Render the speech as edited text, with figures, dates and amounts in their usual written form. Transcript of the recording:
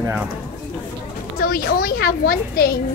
Now. So we only have one thing.